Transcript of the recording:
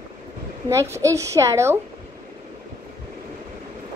Next is Shadow.